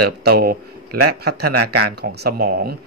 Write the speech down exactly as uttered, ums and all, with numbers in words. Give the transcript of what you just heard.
ติบโตและพัฒนาการของสมอง